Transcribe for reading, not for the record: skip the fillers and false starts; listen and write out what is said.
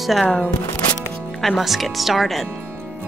So, I must get started.